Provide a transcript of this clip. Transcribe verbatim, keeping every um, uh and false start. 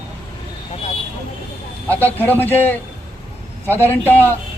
आता खरं म्हणजे साधारणतः.